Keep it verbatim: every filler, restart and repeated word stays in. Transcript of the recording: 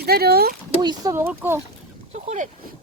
기다려. 뭐 있어, 먹을 거. 초콜릿.